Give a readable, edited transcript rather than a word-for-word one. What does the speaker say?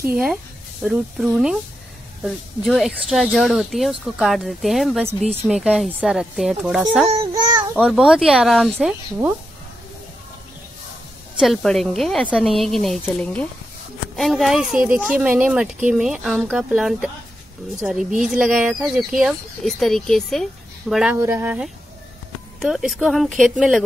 की है root pruning, जो एक्स्ट्रा जड़ होती है उसको काट देते हैं, बस बीच में का हिस्सा रखते हैं थोड़ा सा, और बहुत ही आराम से वो चल पड़ेंगे, ऐसा नहीं है कि नहीं चलेंगे। एंड गाइस ये देखिए, मैंने मटके में आम का प्लांट सॉरी बीज लगाया था, जो कि अब इस तरीके से बड़ा हो रहा है। तो इसको हम खेत में लगवा।